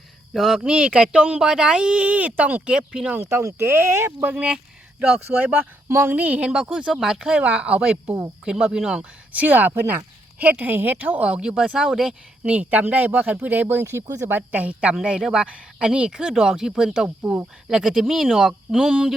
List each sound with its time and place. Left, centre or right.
0.3 s speech: centre
0.6 s speech: right
3.2 s speech: right
4.4 s speech: right
7.3 s speech: right
9.3 s speech: right
11.3 s speech: centre
12.4 s speech: right; by 18.9 s centre